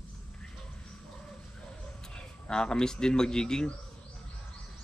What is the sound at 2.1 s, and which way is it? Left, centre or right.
Speech, left.